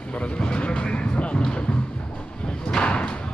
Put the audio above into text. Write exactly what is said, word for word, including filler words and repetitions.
Bardzo.